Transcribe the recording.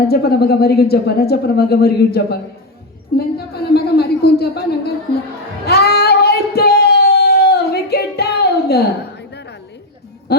ನಂಜಪ್ಪನ ಮಗ ಮರಿಗುಂಜಪ್ಪ, ನಂಜಪ್ಪನ ಮಗ ಮರಿಗುಂಜಪ್ಪ. ನಂಜಪ್ಪನ ಮಗ ಮರಿಕುಂಜಪ್ಪ ನಂಗ. ಆ, ಹೋಯ್ತು, ವಿಕೆಟ್ ಡೌನ್.